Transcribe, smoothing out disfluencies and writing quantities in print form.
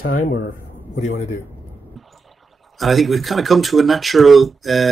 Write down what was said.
Time, or what do you want to do? And I think we've kind of come to a natural